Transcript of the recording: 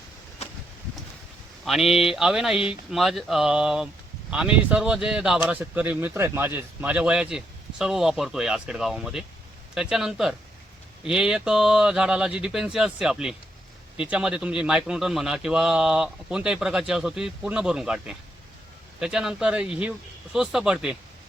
आणि अवेना ही आम्ही सर्व जे 10-12 शेतकरी मित्र आहेत माझे, माझ्या वयाचे, सर्व वापरतोय आसखेड गावामध्ये. त्याच्यानंतर हे एक झाडाला जी डिपेन्सी असते आपली, तिच्यामध्ये तुमची मायक्रोन्यूटन म्हणा किंवा कोणत्याही प्रकारची असो, ती पूर्ण भरून काढते. त्याच्यानंतर ही स्वस्त पडते.